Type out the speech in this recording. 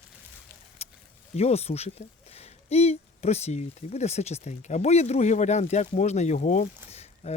Його сушите і просіюєте, і буде все чистеньке. Або є другий варіант, як можна його.